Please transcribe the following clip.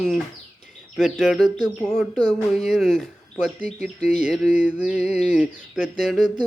பெற்றெடுத்து போட்ட உயிர் பத்திக்கிட்டு எரியுது, பெத்தெடுத்து.